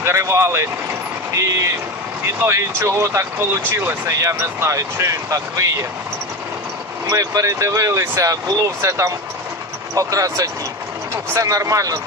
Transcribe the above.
Закривали. І то, і чого так вийшло, я не знаю, що він так виє. Ми передивилися, було все там по красоті. Ну, все нормально.